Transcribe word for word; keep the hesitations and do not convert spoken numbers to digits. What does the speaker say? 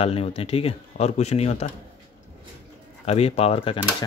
डालने होते हैं, ठीक है, और कुछ नहीं होता। अभी ये पावर का कनेक्शन।